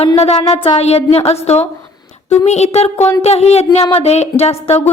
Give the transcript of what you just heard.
अन्नदानाचा यज्ञ असतो. तुम्ही इतर कोणत्याही यज्ञामध्ये जास्त.